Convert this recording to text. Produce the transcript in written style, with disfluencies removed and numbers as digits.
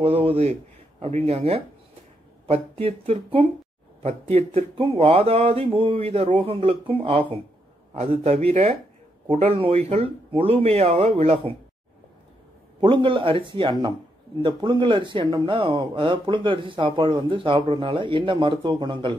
உதவுது அப்படிங்காங்க. பத்தியத்திற்கும் வாதாதி மூவித ரோகங்களுக்கும் ஆகும். அது தவிர குடல் நோய்கள் முழுமையாக விலகும். புழுங்கல் அரிசி அன்னம். இந்த புழுங்கல் அரிசி அன்னம்னா, அதாவது புழுங்கல் அரிசி சாப்பாடு வந்து சாப்பிட்றதுனால என்ன மருத்துவ குணங்கள்?